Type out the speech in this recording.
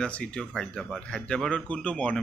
The city of Hyderabad? হায়দ্ৰাবাদত কোনটো।